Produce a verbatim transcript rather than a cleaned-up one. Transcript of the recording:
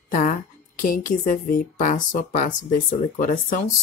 tá? Quem quiser ver passo a passo dessa decoração,